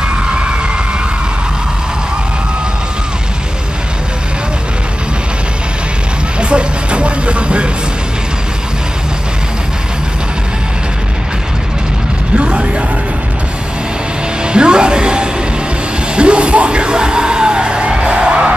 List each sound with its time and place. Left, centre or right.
6.5 s music: right
12.4 s music: right
14.4 s music: right